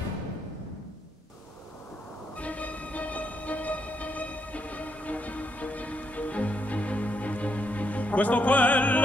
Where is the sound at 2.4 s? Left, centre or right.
Left.